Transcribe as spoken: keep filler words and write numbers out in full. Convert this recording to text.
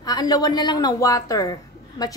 Aanlawan na lang ng water.